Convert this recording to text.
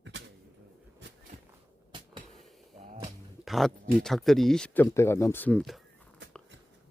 다 이 작들이 20점대가 넘습니다.